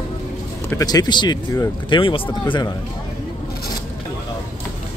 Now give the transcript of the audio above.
그때 JPC 그 대형이 봤을 때 그 생각 나네.